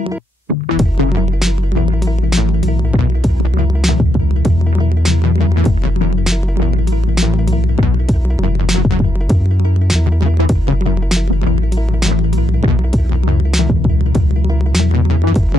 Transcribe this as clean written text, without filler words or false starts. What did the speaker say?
(no speech)